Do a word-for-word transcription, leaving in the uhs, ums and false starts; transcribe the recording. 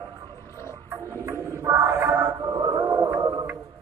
माया को।